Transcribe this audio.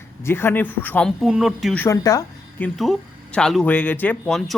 যেখানে সম্পূর্ণ টিউশনটা কিন্তু চালু হয়ে গেছে। পঞ্চম।